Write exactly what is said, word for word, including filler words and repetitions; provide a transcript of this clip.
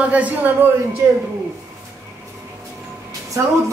Magazin la noi în centru. Salut!